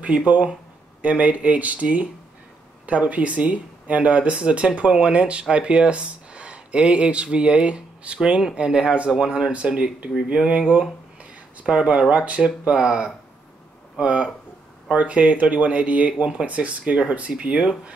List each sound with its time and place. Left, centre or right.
0.0 s speech: right